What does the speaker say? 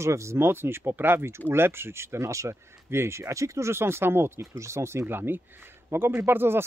Wzmocnić, poprawić, ulepszyć te nasze więzi. A ci, którzy są samotni, którzy są singlami, mogą być bardzo